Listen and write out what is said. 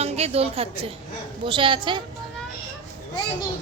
সঙ্গে দোল খাচ্ছে, বসে আছে।